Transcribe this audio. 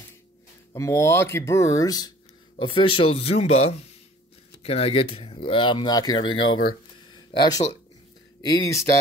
A Milwaukee Brewers official Zumba. Can I get... I'm knocking everything over. Actual 80s style.